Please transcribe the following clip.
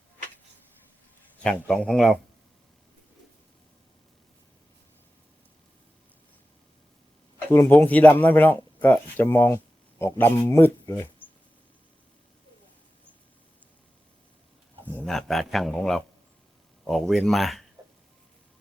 ช่างตองของเรา ตู้ลำโพงสีดำนะพี่น้องก็จะมองออกดำมืดเลย หน้าตาช่างของเรา ออกเวรมา